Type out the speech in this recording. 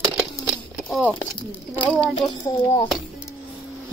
Oh, another one just fell off.